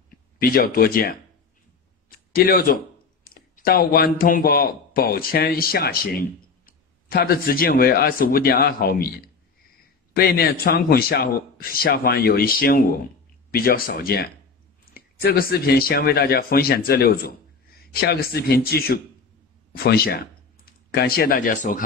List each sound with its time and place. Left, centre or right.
0.4 s speech: left
2.0 s a sound: left
3.3 s speech: left
10.1 s speech: left